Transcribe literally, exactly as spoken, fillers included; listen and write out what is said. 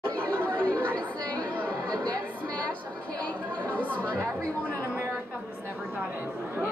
I want to say that that smash of cake is for every woman in America who's never done it.